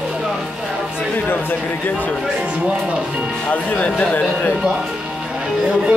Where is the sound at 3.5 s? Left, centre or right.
Left.